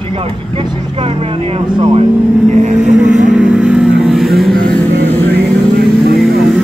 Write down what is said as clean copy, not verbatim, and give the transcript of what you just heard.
She goes, and guess who's going round the outside? Yeah.